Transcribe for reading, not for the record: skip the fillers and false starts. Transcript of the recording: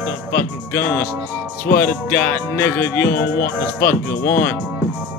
Them fucking guns. Swear to God, nigga, you don't want this fucking one.